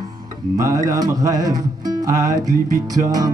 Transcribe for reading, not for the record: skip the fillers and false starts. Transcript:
Madame rêve ad libitum.